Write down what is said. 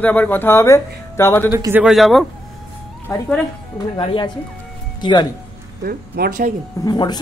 আবার কথা হবে। তো আপাতত কিসে করে যাবো? গাড়ি করে, ওখানে গাড়ি আছে। কি গাড়ি? Motor cycle. Motor.